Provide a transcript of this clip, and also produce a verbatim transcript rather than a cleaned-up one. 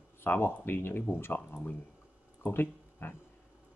xóa bỏ đi những cái vùng chọn mà mình không thích. Đấy.